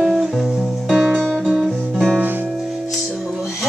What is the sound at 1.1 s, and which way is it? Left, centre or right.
Music, centre.